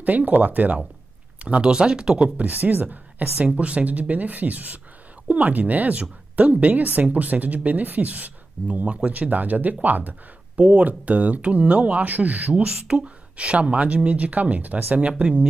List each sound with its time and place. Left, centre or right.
0.0 s speech: right
1.4 s speech: right
2.4 s speech: right
12.6 s speech: centre